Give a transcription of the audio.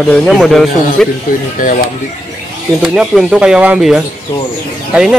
Modelnya model sumpit. Pintu ini kayak wambi. Pintunya pintu kayak wambi ya. Betul. Kayaknya